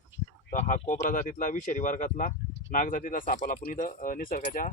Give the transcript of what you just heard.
तर हा कोबरा जातीतला, विषारी वर्गातला, नाग जातीतला सापाला आपण इथं निसर्गाच्या.